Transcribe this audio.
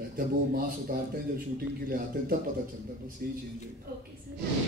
जब वो मास्क उतारते हैं, जब शूटिंग के लिए आते हैं, तब पता चलता है, बस यही चेंज है। Okay sir.